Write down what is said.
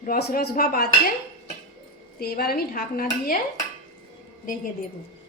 রস রস ভাব আছে। তো এবার আমি ঢাকনা দিয়ে ঢেকে দেব।